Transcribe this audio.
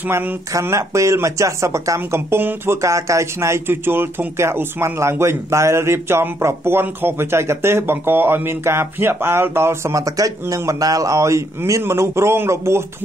ស្ម័ន ខណៈពេលម្ចាស់សិប្បកម្មកំពុងធ្វើការកែច្នៃជួសជុលធុងហ្គាសឧស្ម័នឡើងវិញ ដែលរៀបចំប្រព័ន្ធខុសបច្ចេកទេស បង្កឲ្យមានការភ្ញាក់ផ្អើលដល់សមត្ថកិច្ច និងបណ្ដាលឲ្យមានមនុស្សរងរបួស។